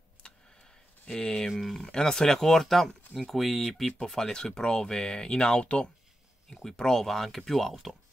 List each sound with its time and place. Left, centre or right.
0.2 s a sound: left
1.0 s speech: left
1.6 s speech: centre
1.9 s speech: centre
6.5 s speech: centre